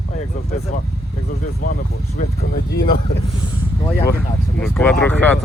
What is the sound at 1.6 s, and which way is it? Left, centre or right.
Speech, left.